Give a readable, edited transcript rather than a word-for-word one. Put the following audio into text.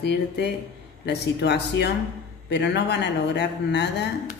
La situación, pero no van a lograr nada.